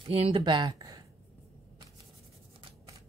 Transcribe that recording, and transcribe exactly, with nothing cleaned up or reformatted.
in the back.